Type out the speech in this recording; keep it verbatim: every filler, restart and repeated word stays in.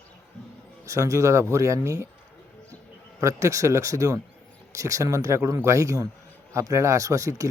संजीवदादा भोर यांनी प्रत्यक्ष लक्ष देऊन शिक्षण मंत्र्याकडून ग्वाही घेऊन आपल्याला आश्वासित केले.